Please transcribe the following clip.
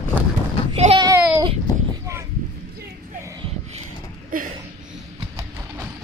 Yeah.